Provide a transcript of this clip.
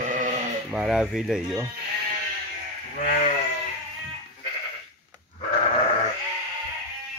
Maravilha aí, ó.